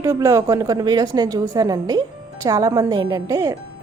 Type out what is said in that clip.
యూట్యూబ్లో కొన్ని కొన్ని వీడియోస్ నేను చూశానండి. చాలామంది ఏంటంటే